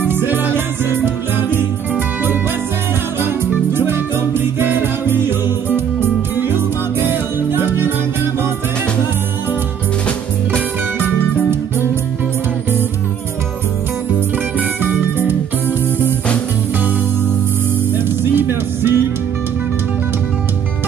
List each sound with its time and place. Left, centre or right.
0.0 s music: right
3.2 s music: right
6.4 s music: right
14.6 s music: right
18.3 s music: right